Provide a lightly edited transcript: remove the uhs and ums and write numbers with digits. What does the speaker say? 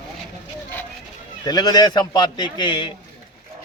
తెలుగుదేశం పార్టీకి.